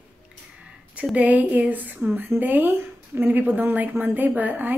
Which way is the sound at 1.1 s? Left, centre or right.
Right.